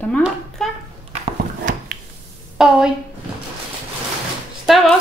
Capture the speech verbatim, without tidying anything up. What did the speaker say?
Marca. Poi stavolta.